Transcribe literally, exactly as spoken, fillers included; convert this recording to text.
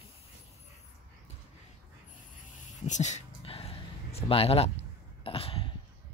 สบายเขาละ